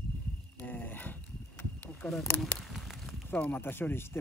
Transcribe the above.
ここからこの草をまた処理して。